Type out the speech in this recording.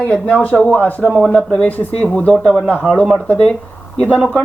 ಯಜ್ಞಾಂಶವು ಆಶ್ರಮವನ್ನು ಪ್ರವೇಶಿಸಿ ಹೂದೋಟವನ್ನು ಹಾಳು ಮಾಡ್ತದೆ. ಇದನ್ನು ಕಂಡು.